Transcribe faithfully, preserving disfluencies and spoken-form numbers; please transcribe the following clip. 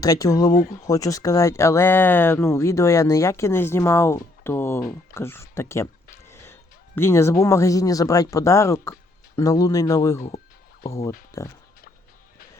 Третю главу хочу сказати, але, ну, відео я ніяке не знімав, то кажу таке. Блін, я забув в магазині забрати подарок на лунный Новый го- год. Да.